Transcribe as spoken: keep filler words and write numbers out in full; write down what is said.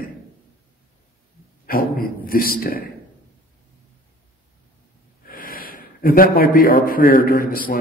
Help me this day. And that might be our prayer during this Lent.